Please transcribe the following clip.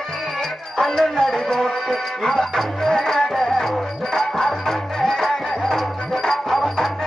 அண்ணன் நடை போட்டு இவ அண்ணன்.